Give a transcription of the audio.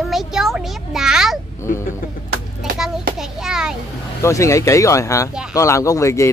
Mấy chú đi giúp đỡ. Ừ. Tại con nghĩ kỹ rồi. Con suy nghĩ kỹ rồi hả? Dạ. Con làm công việc gì?